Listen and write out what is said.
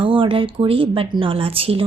Order করি, but নলা ছিল।